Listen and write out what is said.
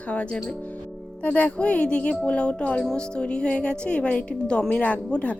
খাওয়া যাবে। তা দেখো এইদিকে পোলাওটা অলমোস্ট তৈরি হয়ে গেছে। এবার একটু দমে রাখবো ঢাকা।